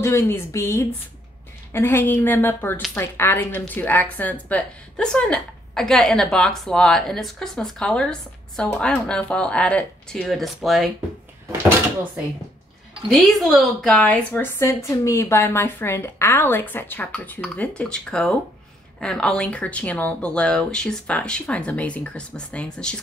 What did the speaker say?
Doing these beads and hanging them up or just like adding them to accents. But this one I got in a box lot and it's Christmas colors, so I don't know if I'll add it to a display. We'll see. These little guys were sent to me by my friend Alex at Chapter 2 Vintage Co. I'll link her channel below. She finds amazing Christmas things, and she's